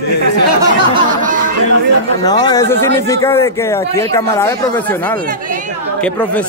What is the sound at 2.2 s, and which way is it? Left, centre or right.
A man's voice, centre.